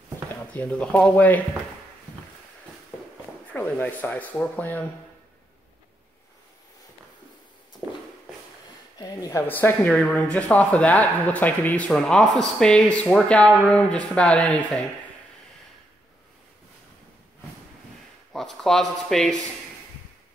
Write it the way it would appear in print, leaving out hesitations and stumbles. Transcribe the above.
Down at the end of the hallway. Fairly nice size floor plan. And you have a secondary room just off of that. It looks like it could be used for an office space, workout room, just about anything. Lots of closet space.